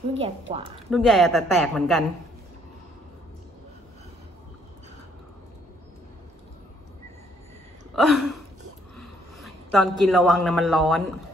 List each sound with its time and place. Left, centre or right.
0.5 s speech: centre
0.8 s a woman's voice: centre
7.9 s a man's voice: centre